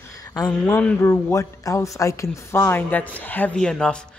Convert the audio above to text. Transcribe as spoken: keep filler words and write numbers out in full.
I wonder what else I can find that's heavy enough.